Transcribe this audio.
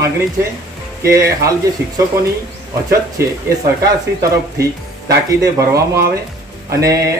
માગણી છે કે હાલ જે શિક્ષકોની અછત છે એ સરકારશ્રી તરફથી તાકીદે ભરવામાં આવે અને.